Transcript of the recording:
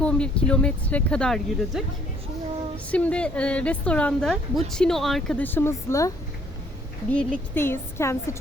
11 kilometre kadar yürüdük. Şimdi restoranda bu Çino arkadaşımızla birlikteyiz. Kendisi